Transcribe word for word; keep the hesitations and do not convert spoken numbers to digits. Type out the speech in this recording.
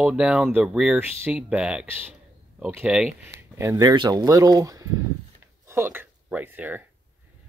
Hold down the rear seat backs, okay? And there's a little hook right there.